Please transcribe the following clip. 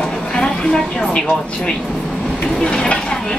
辛島町。 2号注意。 24時間。